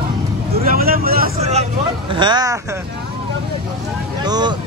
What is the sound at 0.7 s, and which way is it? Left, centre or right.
Speech, right.